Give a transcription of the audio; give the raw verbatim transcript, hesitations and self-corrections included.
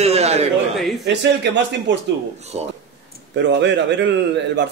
Es el que más tiempo estuvo. Joder. Pero a ver, a ver el, el Barcelona.